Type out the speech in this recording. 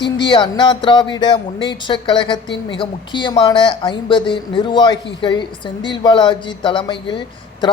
இந்திய அண்ணா திராவிட முன்னேற்றக் கழகத்தின் மிக முக்கியமான 50 நிர்வாகிகள் செந்தில் பாலாஜி தலைமையில்.